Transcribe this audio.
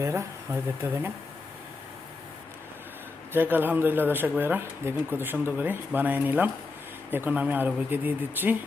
ভাইয়েরা, দেখতে থাকেন। যাক আলহামদুলিল্লাহ দর্শক ভাইয়েরা, দেখুন কত সুন্দর করে বানিয়ে নিলাম। এখন আমি আরবিকে দিয়ে দিচ্ছি।